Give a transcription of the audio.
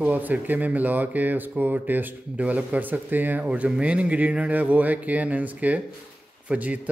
तो आप सिरके में मिला के उसको टेस्ट डेवलप कर सकते हैं। और जो मेन इंग्रेडिएंट है वो है KNN's के फजीता।